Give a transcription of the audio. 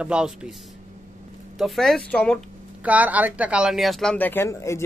Blouse piece. তো friends, চমৎকার আরেকটা কালার নিয়ে আসলাম, দেখেন এই যে।